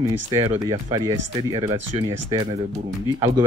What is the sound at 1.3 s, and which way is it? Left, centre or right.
Speech, centre.